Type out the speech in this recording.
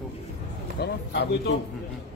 Kòman? Kabreto.